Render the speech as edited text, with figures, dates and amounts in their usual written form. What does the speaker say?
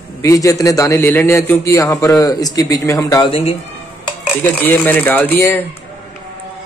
बीज जितने दाने ले लेने हैं, क्योंकि यहाँ पर इसके बीच में हम डाल देंगे। ठीक है, ये मैंने डाल दिए हैं।